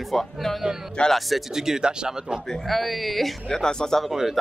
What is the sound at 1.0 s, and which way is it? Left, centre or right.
Speech, left.